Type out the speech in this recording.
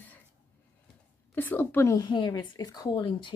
This little bunny here is calling to